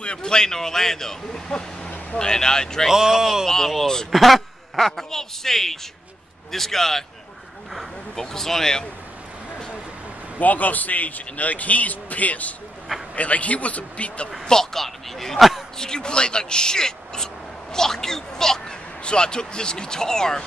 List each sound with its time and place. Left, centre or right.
0.0 s speech: left
2.9 s speech: centre
3.4 s speech: centre
4.1 s speech: centre
8.2 s speech: centre
10.4 s a man's voice: left
14.4 s speech: centre
15.8 s speech: centre